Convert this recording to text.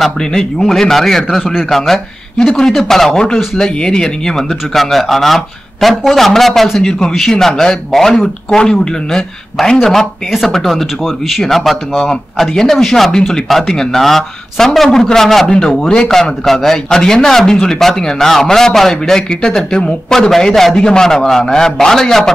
அப்படின்னு இவங்களே நிறைய இடத்துல சொல்லியிருக்காங்க. இது குறித்து பல ஹோட்டல்ஸ்ல ஏறி இறங்கியும் வந்துட்டு இருக்காங்க. ஆனா தற்போது அமலாபால் செஞ்சிருக்கும் விஷயம் தாங்க பாலிவுட் கோலிவுட்லன்னு பயங்கரமா பேசப்பட்டு வந்துட்டு இருக்க ஒரு விஷயம்னா பாத்துக்கோங்க. அது என்ன விஷயம் அப்படின்னு சொல்லி பாத்தீங்கன்னா, சம்பளம் கொடுக்குறாங்க அப்படின்ற ஒரே காரணத்துக்காக. அது என்ன அப்படின்னு சொல்லி பாத்தீங்கன்னா, அமலாபாலை விட கிட்டத்தட்ட 30 வயது அதிகமானவரான பாலையா.